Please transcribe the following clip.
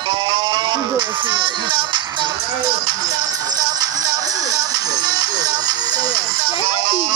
So yeah.